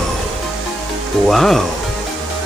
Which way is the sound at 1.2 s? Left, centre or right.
Centre.